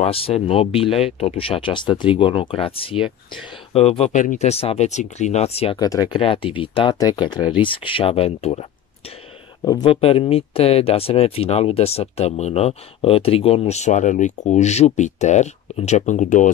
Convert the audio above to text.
Nobile, totuși această trigonocrație vă permite să aveți înclinația către creativitate, către risc și aventură. Vă permite, de asemenea, finalul de săptămână, trigonul Soarelui cu Jupiter, începând cu